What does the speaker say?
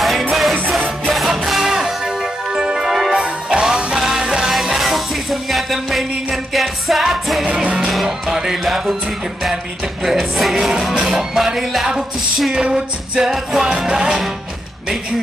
ไม่สุดอย่าออกมา ออกมาได้แล้วพวกที่ทำงานแต่ไม่มีเงินเก็บสักที ออกมาได้แล้วพวกที่คะแนนมีแต่เกรดสี่ออกมาได้แล้วพวกที่เชื่อว่าจะเจอความรัก ในคืน